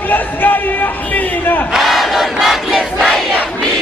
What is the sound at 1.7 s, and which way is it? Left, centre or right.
Crowd, centre.